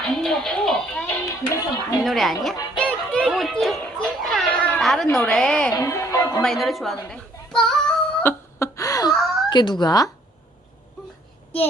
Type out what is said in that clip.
많이 먹고 그래서 많이 이 노래 아니야? 다른 노래. 엄마 이 노래 좋아하는데. 걔 누구야?